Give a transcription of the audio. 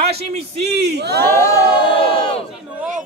Racha MC! De novo!